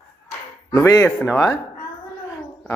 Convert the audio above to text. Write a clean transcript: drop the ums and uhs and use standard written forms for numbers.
నువ్వే చేస్తున్నావా? అవును.